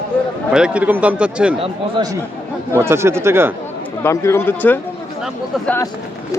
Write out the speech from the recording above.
ভাইয়া, কিরকম দাম চাচ্ছেন? দাম 85। 85,000 টাকা। দাম কিরকম দিচ্ছে? দাম বলতেছে 80।